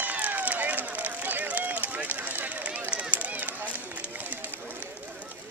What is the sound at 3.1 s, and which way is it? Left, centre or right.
Run, right.